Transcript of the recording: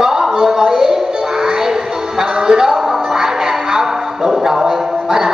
Có người bò yếm. Phải, mà người đó không phải đàn ông. Đúng rồi, phải đàn.